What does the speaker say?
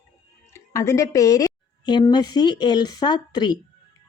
അതിന്റെ പേര് MSC Elsa 3.